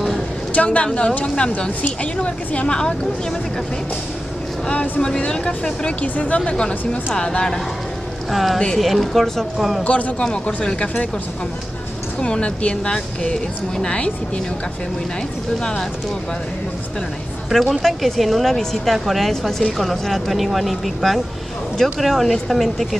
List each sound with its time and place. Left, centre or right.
0.5 s a woman's voice: left
4.6 s a woman's voice: centre
6.7 s speech: left
7.2 s speech: centre
8.3 s speech: centre
9.8 s a woman's voice: left
10.2 s speech: centre
12.2 s a woman's voice: centre
15.6 s speech: centre
17.5 s speech: centre